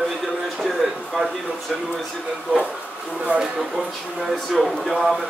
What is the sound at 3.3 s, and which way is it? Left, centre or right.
Speech, right.